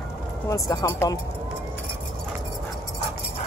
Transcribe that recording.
He wants to hump them.